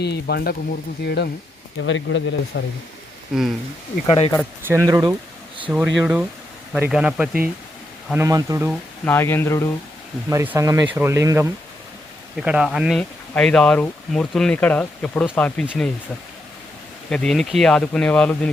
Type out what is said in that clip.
ఈ బండకు మూర్తులు తీయడం ఎవరికి కూడా తెలియదు సార్. ఇది ఇక్కడ చంద్రుడు, సూర్యుడు, మరి గణపతి, హనుమంతుడు, నాగేంద్రుడు, మరి సంగమేశ్వరుడు లింగం, ఇక్కడ అన్ని 5-6 మూర్తుల్ని ఇక్కడ ఎప్పుడో స్థాపించినాయి సార్. ఇక దీనికి ఆదుకునే వాళ్ళు దీనికి.